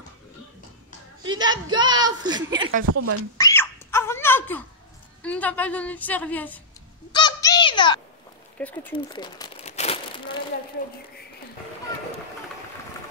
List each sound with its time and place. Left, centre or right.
1.2 s a woman's voice: centre
2.8 s speech: right
3.3 s a sound: centre
5.2 s a woman's voice: centre
7.1 s a sound: centre
8.5 s a woman's voice: centre
8.9 s crumpling: centre